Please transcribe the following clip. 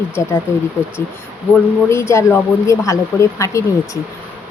পিৎজাটা তৈরি করছি। গোলমরিচ আর লবণ দিয়ে ভালো করে ফাটিয়ে নিয়েছি।